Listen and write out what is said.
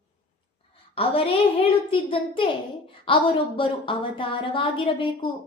ಅವರೇ ಹೇಳುತ್ತಿದ್ದಂತೆ ಅವರೊಬ್ಬರು ಅವತಾರವಾಗಿರಬೇಕು.